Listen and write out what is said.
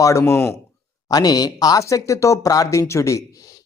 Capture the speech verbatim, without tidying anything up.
కాపాడుము అని ఆసక్తితో ప్రార్థించుడి.